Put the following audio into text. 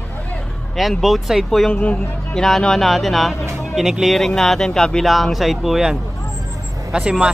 Ayan, both side po yung inaanohan natin ha. Kini-clearing natin, kabilaang side po yan. Kasi